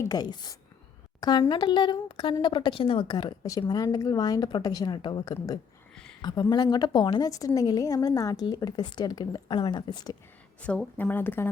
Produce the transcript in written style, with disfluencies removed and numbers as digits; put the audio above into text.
Guys, കണ്ണട എല്ലാവരും കണ്ണിന്റെ പ്രൊട്ടക്ഷൻ വെക്കാറ്. പക്ഷെ ഇവനാണെങ്കിൽ വായന്റെ പ്രൊട്ടക്ഷൻ കേട്ടോ വെക്കുന്നത്. അപ്പം നമ്മളെങ്ങോട്ട് പോകണമെന്ന് വെച്ചിട്ടുണ്ടെങ്കിൽ നമ്മുടെ നാട്ടിൽ ഒരു ഫെസ്റ്റ് എടുക്കുന്നുണ്ട്, ഒളവണ്ണ ഫെസ്റ്റ്. സോ നമ്മളത് കാണാൻ.